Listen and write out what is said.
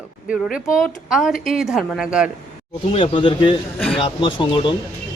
Bureau report, আর এই ধর্মনগর। প্রথমেই আপনাদেরকে আত্মা সংগঠন।